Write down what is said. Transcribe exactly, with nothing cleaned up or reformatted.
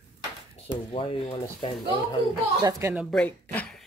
So why do you want to spend eight hundred? That's gonna break.